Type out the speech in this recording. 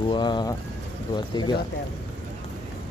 2, 2, 3.